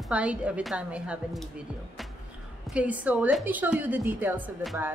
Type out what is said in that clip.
Every time I have a new video. Okay, so let me show you the details of the bag.